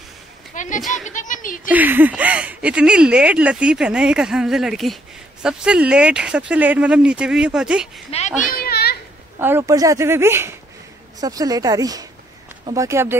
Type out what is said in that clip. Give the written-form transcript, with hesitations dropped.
वरना तो अभी तक मैं नीचे। इतनी लेट लतीफ है ना ये कसम से लड़की, सबसे लेट मतलब नीचे भी ये पहुंची। मैं भी हूँ यहाँ। और ऊपर जाते हुए भी सबसे लेट आ रही। और बाकी आप देख।